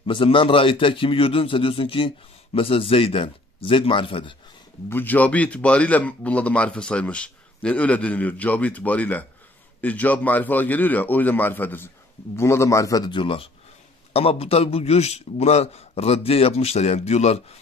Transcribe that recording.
Mesela men ra'eyte kimi gördün? Sen diyorsun ki mesela Zeyden. Zeyd marifedir. Bu cevabı itibariyle bunlar da marife sayılmış. Yani öyle deniliyor. Cevabı itibariyle. Cevap marife olarak geliyor ya, o yüzden marifedir. Buna da marifedir diyorlar. Ama bu tabi bu görüş buna reddiye yapmışlar yani diyorlar.